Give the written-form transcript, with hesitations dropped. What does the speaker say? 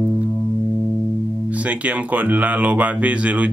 Senkyèm kòd la, lè w pa peze l, ou.